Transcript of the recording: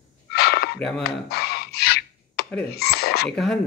Grammar. හරිද? ඒක හන්ද.